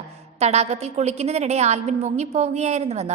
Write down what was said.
തടാകത്തിൽ കുളിക്കുന്നതിനിടെ ആൽബിൻ മുങ്ങിപ്പോവുകയായിരുന്നുവെന്ന്.